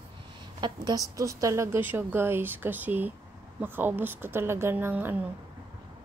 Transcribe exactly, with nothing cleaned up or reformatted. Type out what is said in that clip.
At gastos talaga siya, guys, kasi makaubos ka talaga ng ano.